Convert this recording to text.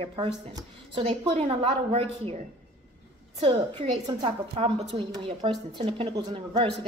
Person. So they put in a lot of work here to create some type of problem between you and your person. Ten of Pentacles in the reverse. So